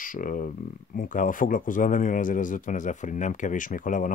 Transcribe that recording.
munkával foglalkozó ember, mivel azért az 50 ezer forint nem kevés, még ha le van.